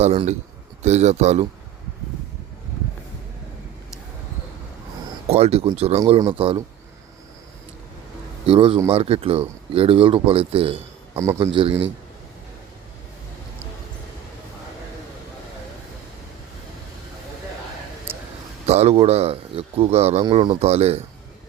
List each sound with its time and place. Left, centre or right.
0.0 s speech: right
5.3 s speech: right
8.4 s speech: right
11.1 s a man's voice: centre
11.3 s speech: right
18.6 s speech: right